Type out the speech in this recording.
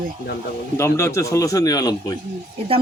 দামটা হচ্ছে 1699। এর দাম।